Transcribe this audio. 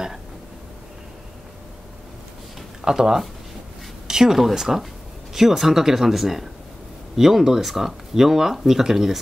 あとは9どうですか？ 9 は 3×3 ですね。4どうですか？ 4は 2×2 です。